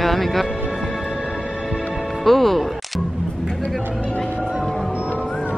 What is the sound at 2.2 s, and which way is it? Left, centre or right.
Speech, centre.